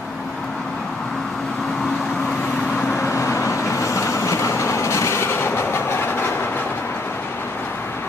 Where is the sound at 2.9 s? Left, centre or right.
Left.